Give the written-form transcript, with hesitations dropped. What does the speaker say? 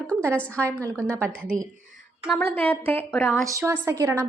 ധനസഹായം നൽകുന്ന പദ്ധതി. നമ്മൾ നേരത്തെ ഒരു ആശ്വാസകിരണം.